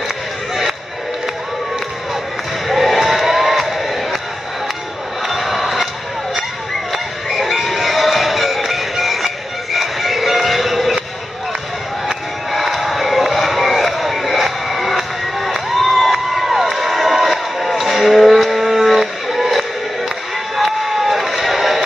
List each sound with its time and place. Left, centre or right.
2.7 s crowd: centre
3.6 s music: centre
5.2 s a sound: centre
6.9 s music: centre
12.4 s crowd: centre
18.9 s a sound: centre
20.5 s crowd: centre